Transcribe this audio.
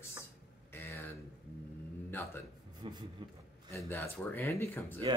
And nothing. And that's where Andy comes in.